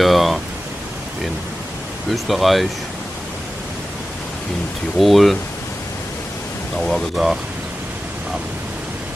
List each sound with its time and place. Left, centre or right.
0.0 s speech: centre
2.0 s speech: centre
4.9 s speech: centre
6.8 s speech: centre